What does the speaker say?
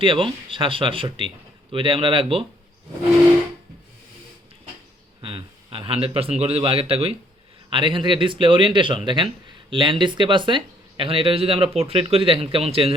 এবং 768। তো এটা আমরা রাখবো। হ্যাঁ, আর 100% করে দেবো আগেরটা কই। আর এখান থেকে ডিসপ্লে ওরিয়েন্টেশন দেখেন, ল্যান্ডস্কেপ আছে। এখন এটা যদি আমরা পোর্ট্রেট করি, দেখেন কেমন চেঞ্জ।